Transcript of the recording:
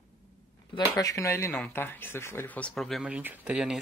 Apesar que eu acho que não é ele não, tá? Que se ele fosse problema, a gente teria nem.